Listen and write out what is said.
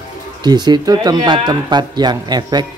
Di situ tempat-tempat yang efektif.